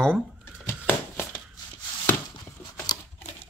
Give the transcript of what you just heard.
Home.